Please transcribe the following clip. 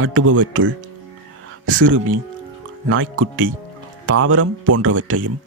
காட்டுபவற்றுள் சிறுமி, நாய்க்குட்டி, தாவரம் போன்றவற்றையும்.